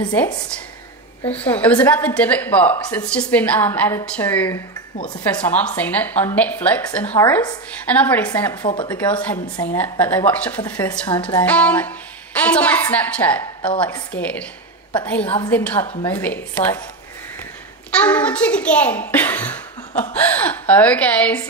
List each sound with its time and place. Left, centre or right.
0.1 s a woman's voice: centre
8.6 s a woman's voice: centre
8.9 s a woman's voice: centre
17.9 s a woman's voice: centre